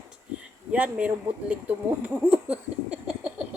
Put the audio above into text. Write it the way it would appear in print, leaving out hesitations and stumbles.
Yan, mayroong butlig tumubo.